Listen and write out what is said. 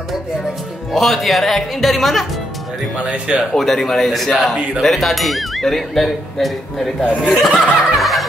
Namanya TRX Team. Oh, TRX. Ini dari mana? Dari Malaysia. Oh, dari Malaysia. Dari tadi. Dari tadi. Dari tadi.